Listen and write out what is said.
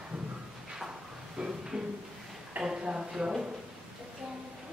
Potrafią.